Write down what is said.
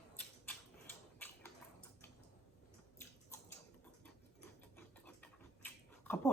ข้าวโพด